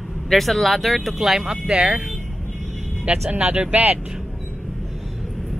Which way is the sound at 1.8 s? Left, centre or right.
Right.